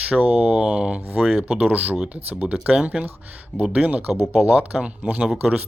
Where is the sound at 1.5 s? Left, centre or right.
Right.